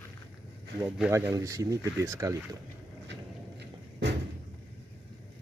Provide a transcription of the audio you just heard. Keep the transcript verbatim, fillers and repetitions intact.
Buah-buah yang di sini gede sekali tuh.